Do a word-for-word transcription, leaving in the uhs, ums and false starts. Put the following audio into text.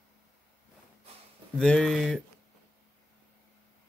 They.